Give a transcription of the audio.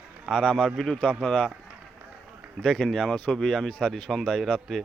আর আমার ভিডিও তো আপনারা দেখেননি, আমার ছবি আমি ছাড়ি সন্ধ্যায় রাত্রে।